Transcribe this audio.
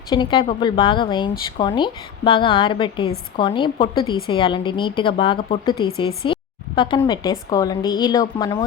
శనక్కాయ పప్పులు బాగా వేయించుకొని బాగా ఆరబెట్టేసుకొని పొట్టు తీసేయాలండి. నీట్గా బాగా పొట్టు తీసేసి పక్కన పెట్టేసుకోవాలండి. ఈలోపు మనము